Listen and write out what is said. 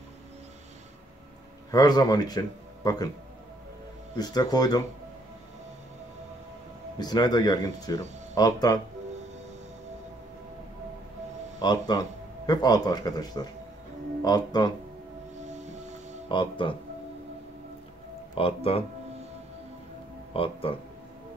Her zaman için bakın üste koydum. Misinayı da gergin tutuyorum. Alttan. Alttan. Hep alt arkadaşlar. Alttan. Alttan. Alttan. Alttan.